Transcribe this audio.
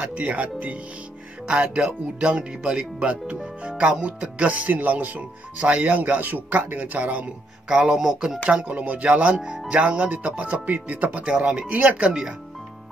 Hati-hati, ada udang di balik batu. Kamu tegasin langsung, saya nggak suka dengan caramu. Kalau mau kencan, kalau mau jalan, jangan di tempat sepi, di tempat yang ramai. Ingatkan dia.